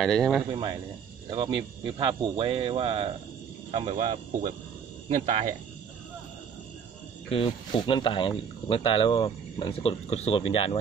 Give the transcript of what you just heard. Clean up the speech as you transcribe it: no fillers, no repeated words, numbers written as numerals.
เลยใช่ไหม ใหม่ๆเลยแล้วก็มีผ้าผูกไว้ว่าทำแบบว่าผูกแบบเงื่อนตายอ่ะ คือผูกเงื่อนตายไงพี่ผูกเงื่อนตายแล้วก็เหมือนสะกดวิญญาณไว้